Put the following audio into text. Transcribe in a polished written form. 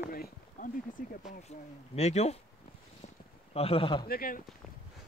हम भी किसी के पास आए हैं। मैं क्यों? लेकिन।